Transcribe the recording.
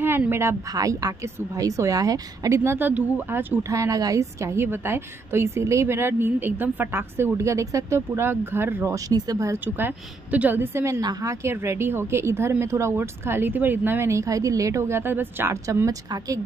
And मेरा भाई आके सुबह ही सोया है और इतना तो धूप आज उठा है ना गाइस, क्या ही बताए। तो इसीलिए मेरा नींद एकदम फटाक से उठ गया। देख सकते हो पूरा घर रोशनी से भर चुका है। तो जल्दी से मैं नहा के रेडी होके इधर मैं थोड़ा ओट्स खा ली थी, पर इतना मैं नहीं खाई थी, लेट हो गया था। बस 4 चम्मच खा के।